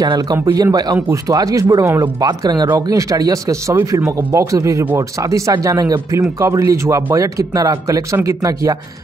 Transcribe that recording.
Channel comparison by Ankush. तो आज की इस वीडियो में हम लोग बात करेंगे रॉकिंग स्टार यश के सभी फिल्मों का box office report, साथ ही साथ जानेंगे फिल्म कब रिलीज हुआ, बजट कितना रहा, कलेक्शन कितना किया।